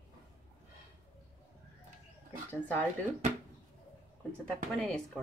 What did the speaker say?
కొంచెం సాల్ట్ కొంచెం తక్కువనే వేసుకోండి.